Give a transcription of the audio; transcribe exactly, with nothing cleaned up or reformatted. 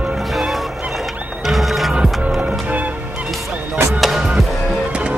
We selling all.